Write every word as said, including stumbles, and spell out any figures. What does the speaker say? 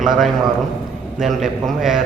കളറായി മാറും. ഇതുണ്ട്, ഇപ്പം എയർ.